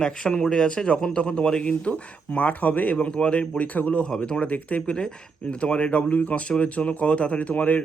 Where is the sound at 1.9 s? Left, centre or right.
Left.